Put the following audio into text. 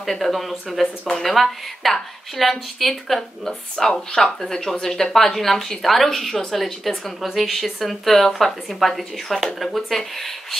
De Domnul să-l găsesc pe undeva. Da, și le-am citit, că au 70-80 de pagini, le-am citit. Am reușit și eu să le citesc într-o zi și sunt foarte simpatice și foarte drăguțe.